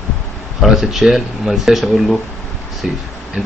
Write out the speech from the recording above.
خلاص اتشال. وما انساش أقول له save.